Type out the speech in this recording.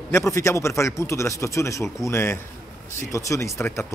Ne approfittiamo per fare il punto della situazione su alcune situazioni in stretta.